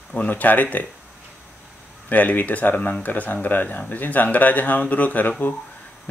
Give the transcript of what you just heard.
වුණු චරිතය. වැලිවිට සරණංකර සංඝරාජ හාමුදුරුවෝ. ඉතින් සංඝරාජ හාමුදුරුවෝ කරපු